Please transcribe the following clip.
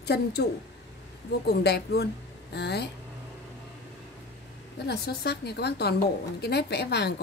Chân trụ vô cùng đẹp luôn. Đấy. Rất là xuất sắc nha các bác, toàn bộ những cái nét vẽ vàng.